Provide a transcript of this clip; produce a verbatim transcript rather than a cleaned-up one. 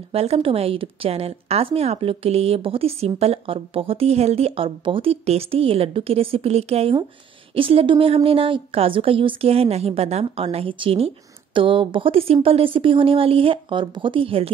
Welcome to my YouTube channel. आज मैं आप लोग के लिए ये बहुत ही सिंपल और बहुत ही हेल्दी और बहुत ही टेस्टी ये लड्डू की रेसिपी लेके आई हूँ। इस लड्डू में हमने ना काजू का यूज़ किया है, ना ही बादाम और ना ही चीनी। तो बहुत ही सिंपल रेसिपी होने वाली है और बहुत ही हेल्दी।